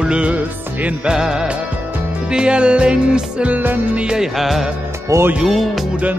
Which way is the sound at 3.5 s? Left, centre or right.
Right.